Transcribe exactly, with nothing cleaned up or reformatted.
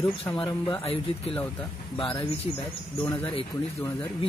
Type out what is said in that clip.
निरोप समारंभ आयोजित केला होता बारावीची बॅच दोन हजार एकोणीस दोन हजार वीस.